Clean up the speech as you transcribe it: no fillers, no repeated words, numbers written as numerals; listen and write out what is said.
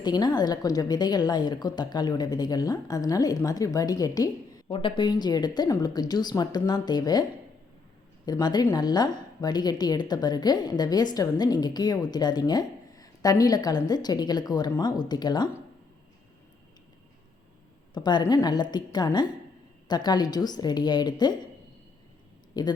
பார்த்திங்கன்னா அதில் கொஞ்சம் விதைகள்லாம் இருக்கும், தக்காளியோட விதைகள்லாம். அதனால் இது மாதிரி வடிகட்டி ஒட்டை பிழிஞ்சு எடுத்து நம்மளுக்கு ஜூஸ் மட்டும்தான் தேவை. இது மாதிரி நல்லா வடிகட்டி எடுத்த பிறகு இந்த வேஸ்ட்டை வந்து நீங்கள் கீழே ஊற்றிடாதீங்க, தண்ணியில் கலந்து செடிகளுக்கு உரமாக ஊற்றிக்கலாம். இப்போ பாருங்கள், நல்லா திக்கான தக்காளி ஜூஸ் ரெடி ஆகிடுது. இது.